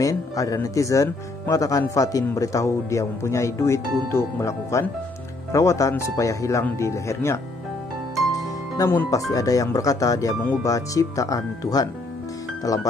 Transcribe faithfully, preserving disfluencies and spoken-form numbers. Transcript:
Ada netizen mengatakan Fatin beritahu dia mempunyai duit untuk melakukan rawatan supaya hilang di lehernya. Namun pasti ada yang berkata dia mengubah ciptaan Tuhan. Dalam